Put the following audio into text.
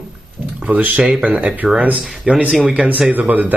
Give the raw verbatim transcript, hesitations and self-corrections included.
For the shape and appearance, the only thing we can say is about the